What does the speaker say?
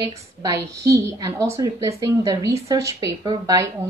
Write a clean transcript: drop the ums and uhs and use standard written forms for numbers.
X by he and also replacing the research paper by